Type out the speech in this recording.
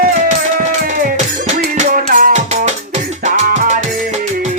ভুইল না মন তারে।